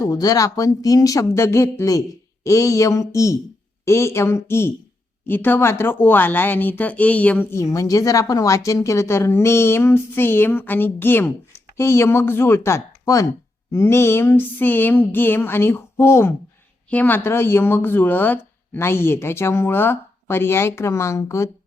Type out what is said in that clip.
जर आपण तीन शब्द घेतले, AME, AME, इथं मात्र ओ आलाय आणि इथं AME, म्हणजे जर आपण वाचन केलं तर नेम, सेम आणि गेम हे यमक जुळतात, पण name, same, game आणि होम हे मात्र यमक जुळत नाहीये. त्याच्यामुळं पर्याय क्रमांक